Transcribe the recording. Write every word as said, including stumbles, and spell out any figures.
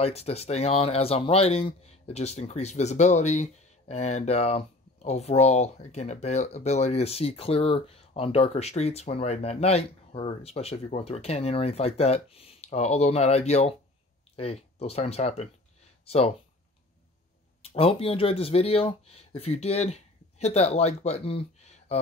Lights to stay on as I'm riding. It just increased visibility and uh, overall, again, ability to see clearer on darker streets when riding at night, or especially if you're going through a canyon or anything like that. Uh, although not ideal, hey, those times happen. So I hope you enjoyed this video. If you did, hit that like button.